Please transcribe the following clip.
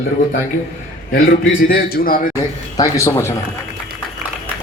ಎಲ್ರಿಗೂ thank you. ಎಲ್ಲರೂ please, ಇದೇ June 6ನೇ. Thank you so much ಅಣ್ಣ.